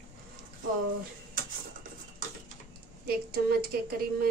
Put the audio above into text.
और 1 चम्मच के करीब मैं।